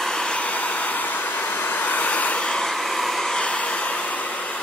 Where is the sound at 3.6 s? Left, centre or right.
Left.